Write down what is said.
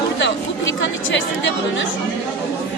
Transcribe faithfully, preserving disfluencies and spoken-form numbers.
Burada bu plikanın içerisinde bulunur.